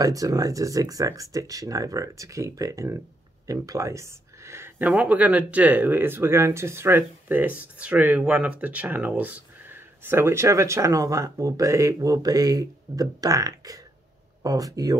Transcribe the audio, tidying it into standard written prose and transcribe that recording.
Loads and loads of zigzag stitching over it to keep it in place. Now what we're going to do is we're going to thread this through one of the channels. So whichever channel that will be, will be the back of your